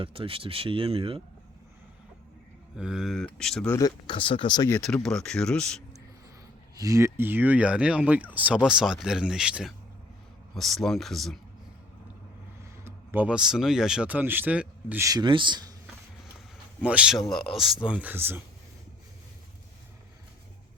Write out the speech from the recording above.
İşte bir şey yemiyor. İşte böyle kasa kasa getirip bırakıyoruz. Yiyor yani ama sabah saatlerinde işte. Aslan kızım. Babasını yaşatan işte dişimiz. Maşallah aslan kızım.